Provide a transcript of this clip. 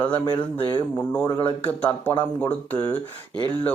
விரதமிருந்து முன்னோர்களுக்கு தர்ப்பணம் கொடுத்து எள்ளு.